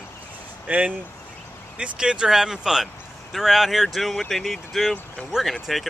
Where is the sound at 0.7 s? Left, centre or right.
Right.